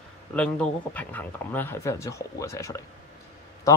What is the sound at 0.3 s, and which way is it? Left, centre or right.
A man's voice, centre.